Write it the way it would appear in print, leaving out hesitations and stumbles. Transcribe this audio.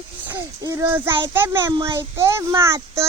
ఈరోజు అయితే మేము అయితే మా అత్త.